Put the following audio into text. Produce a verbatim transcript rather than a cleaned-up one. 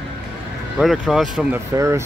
Right across from the Ferris.